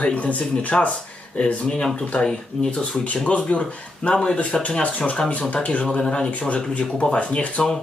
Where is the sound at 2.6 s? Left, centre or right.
Centre.